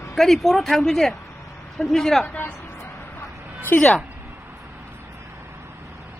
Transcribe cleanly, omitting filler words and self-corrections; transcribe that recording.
ꯀꯔꯤ ꯄꯣꯠꯅꯣ ꯊꯥꯡꯗꯣꯏꯁꯦ? ꯁꯟꯊꯤꯁꯤꯔꯥ? ꯁꯤꯁꯦ?